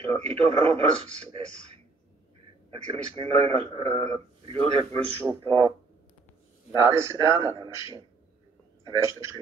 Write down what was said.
I to vrlo brzo se desi. Dakle, mi smo imali ljude koji su po 20 dana na mašini, na veštačkoj.